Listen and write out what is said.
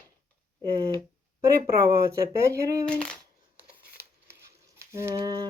Приправа оця 5 гривень.